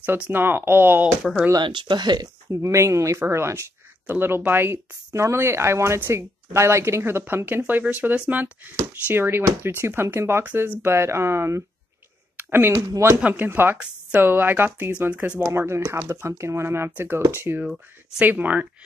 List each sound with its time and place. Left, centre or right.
0.0 s speech: right
1.2 s speech: centre
1.6 s speech: right
2.5 s speech: right
12.4 s a sound: right
13.3 s speech: right
15.4 s speech: right